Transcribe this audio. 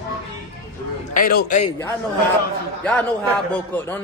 Hey though, hey, y'all know how I bulk up. Don't.